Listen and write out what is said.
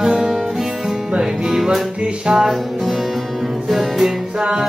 ไม่มีวันที่ฉัน จะเปลี่ยนใจ